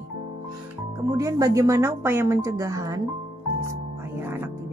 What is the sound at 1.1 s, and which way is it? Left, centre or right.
Speech, centre.